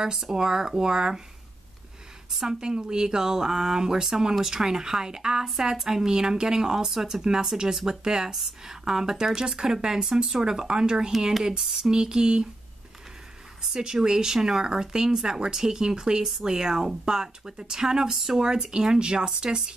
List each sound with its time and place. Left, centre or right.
0.2 s speech: centre
2.3 s speech: centre
11.9 s speech: centre
13.6 s speech: centre